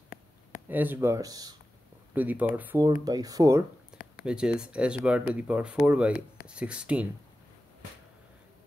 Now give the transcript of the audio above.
H bar to the power 4 by 4, which is h bar to the power 4 by 16.